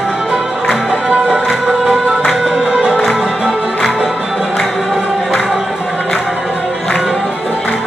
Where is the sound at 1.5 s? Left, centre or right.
Centre.